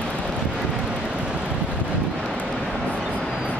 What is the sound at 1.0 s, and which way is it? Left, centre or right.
Vehicle, right.